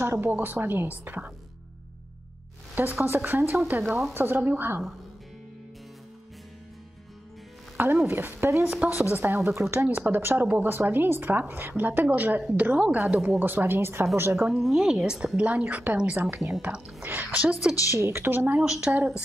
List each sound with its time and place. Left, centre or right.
0.0 s speech: right
2.7 s a woman's voice: right
7.7 s speech: right
8.6 s speech: centre
9.1 s speech: right
14.5 s speech: centre
15.4 s speech: centre
17.9 s speech: right
18.6 s speech: centre